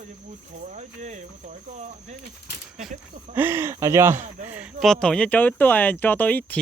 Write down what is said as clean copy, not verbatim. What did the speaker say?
Puag thaum nyob tso wb tuaj tso tau ib thim.